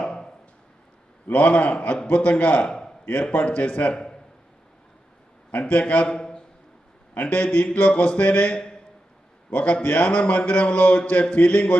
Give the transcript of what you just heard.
లోన అద్భుతంగా ఏర్పాటు చేశారు. అంతేకాదు, అంటే దీంట్లోకి వస్తేనే ఒక ధ్యాన మందిరంలో వచ్చే ఫీలింగ్.